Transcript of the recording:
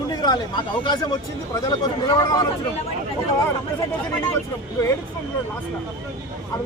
రాలే, మాకు అవకాశం వచ్చింది, ప్రజల కోసం నిలబడదామని వచ్చినాం. ఒక రిప్రజెంటేషన్ ఇంటికి వచ్చినాం. ఇగో ఏడుస్తాం చూడండి లాస్ట్.